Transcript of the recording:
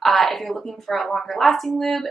If you're looking for a longer lasting lube,